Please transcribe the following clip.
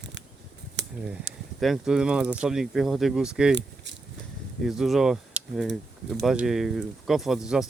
Ten, który ma zasobnik piechoty górskiej, jest dużo bardziej w komfort.